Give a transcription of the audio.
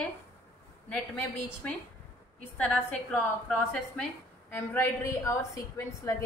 Net में बीच में इस तरह से क्रॉसेस में एम्ब्रॉयडरी और सीक्वेंस लगे।